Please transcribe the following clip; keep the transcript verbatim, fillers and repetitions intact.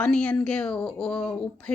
ಆನಿಯನ್ಗೆ ಉಪ್ಪು.